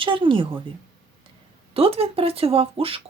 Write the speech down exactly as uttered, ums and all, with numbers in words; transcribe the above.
Чернігові. Тут він працював у школі.